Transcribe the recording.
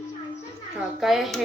हा काय हे?